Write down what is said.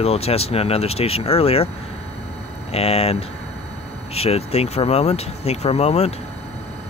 A little testing on another station earlier, and should think for a moment, think for a moment.